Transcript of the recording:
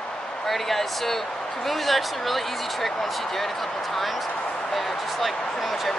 Alrighty guys, so Kaboom is actually a really easy trick once you do it a couple times. Just like pretty much every